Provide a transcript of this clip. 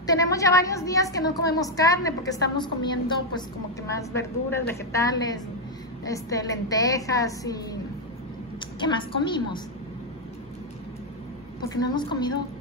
Tenemos ya varios días que no comemos carne porque estamos comiendo pues como que más verduras, vegetales, lentejas y... ¿Qué más comimos? Porque no hemos comido.